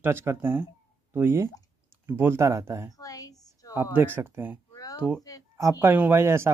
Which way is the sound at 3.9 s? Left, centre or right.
Right.